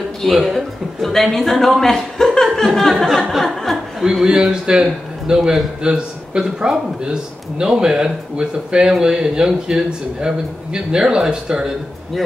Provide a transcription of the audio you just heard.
You. So that means a nomad. We understand Nomad does, but the problem is Nomad with a family and young kids and getting their life started.